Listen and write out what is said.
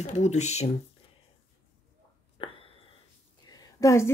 В будущем. Да, здесь.